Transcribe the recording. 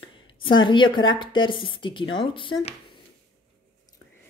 Sanrio Characters Sticky Notes.